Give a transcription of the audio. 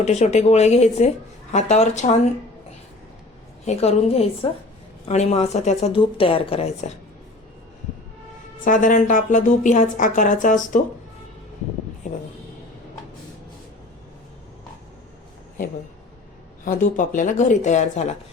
छोटे छोटे गोळे घ्यायचे, हातावर छान हे करून घ्यायचं आणि मग असा त्याचा धूप तयार करायचा. साधारणतः आपला धूप ह्याच आकाराचा असतो. हे बघा, हे बघा, हा धूप आपल्याला घरी तयार झाला.